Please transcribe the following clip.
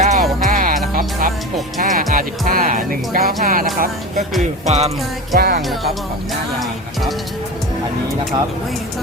195นะครับทับ65 R15 195 นะครับ ก็คือความกว้างนะครับของหน้ายางนะครับ อันนี้นะครับ